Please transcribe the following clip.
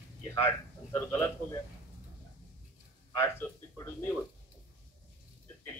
ये heart answer गलत हो गया, हार्ट से उतनी प्रोड्यूस नहीं होती जितनी।